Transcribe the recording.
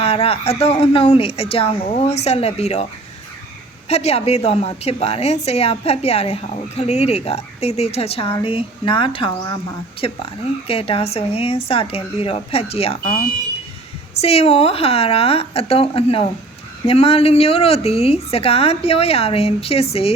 ရအသုံးအနှုန်းတွေအကြောင်းကိုဆက်လက်ပြီးတော့ဖတ်ပြပေးသွားမှာဖြစ်ပါတယ်။ဆရာဖတ်ပြတဲ့ဟာကိုကလေးတွေကသေသေချာချာလေးနားထောင်ရမှာဖြစ်ပါတယ်။ကဲဒါဆိုရင်စတင်ပြီးတော့ဖတ်ကြည့်အောင်။စင်ဝေါဟာရအသုံးအနှုန်းမြန်မာလူမျိုးတို့သည်စကားပြောရာတွင်ဖြစ်စေ။